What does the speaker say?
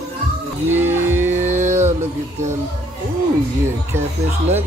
Yeah, look at that. Ooh, yeah, catfish nuggets.